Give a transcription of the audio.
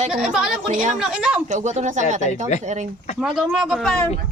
Eh, ba alam ko ni inom lang inom. Kaya ugat na sa nga, tali ka sa iring. Maga-maga pa.